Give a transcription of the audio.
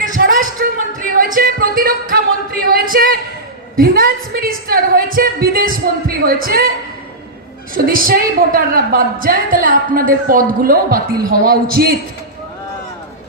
স্বরাষ্ট্রমন্ত্রী হয়েছে, প্রতিরক্ষা মন্ত্রী হয়েছে, ফিনান্স মিনিস্টার হয়েছে, বিদেশ মন্ত্রী হয়েছে, যদি সেই ভোটাররা বাদ যায় তাহলে আপনাদের পদগুলো বাতিল হওয়া উচিত।